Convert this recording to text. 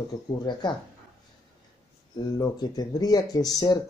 Lo que ocurre acá. Lo que tendría que ser.